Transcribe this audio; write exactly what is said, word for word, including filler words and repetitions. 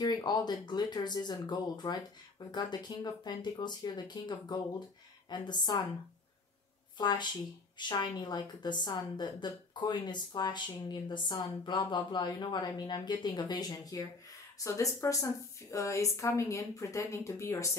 Hearing all that glitters isn't gold, right? We've got the King of Pentacles here, the King of Gold, and the sun. Flashy, shiny like the sun. The, the coin is flashing in the sun, blah, blah, blah. You know what I mean? I'm getting a vision here. So this person uh, is coming in pretending to be your